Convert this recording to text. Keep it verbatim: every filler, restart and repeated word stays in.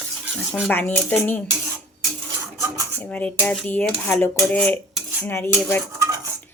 এখন বানিয়ে তো নিই। এবার এটা দিয়ে ভালো করে নাড়িয়ে এবার।